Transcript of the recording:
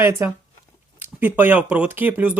Підпаяв проводки плюс.